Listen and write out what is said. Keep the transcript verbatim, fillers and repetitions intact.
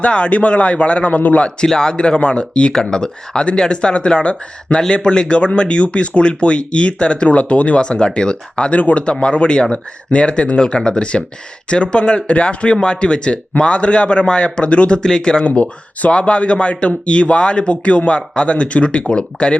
അടിമകളായി വളരണമെന്നുള്ള ചില ആഗ്രഹമാണ് ഈ കണ്ടത്. അതിന്റെ അടിസ്ഥാനത്തിലാണ് നല്ലേപ്പള്ളി government U P സ്കൂളിൽ പോയി ഈ തരത്തിലുള്ള തോന്നിവാസം കാട്ടിയത്. അതിന് കൊടുത്ത മറുപടിയാണ് നേരത്തെ നിങ്ങൾ കണ്ട ദൃശ്യം. ചെറുപ്പങ്ങൾ രാഷ്ട്രീയം മാറ്റിവെച്ച് മാതൃകാപരമായ പ്രതിരോധത്തിലേക്ക് ഇറങ്ങുമ്പോൾ സ്വാഭാവികമായിട്ടും ഈ വാല് പൊക്കിയവന്മാർ അതങ്ങ് ചുരുട്ടിക്കോളും. കാര്യം.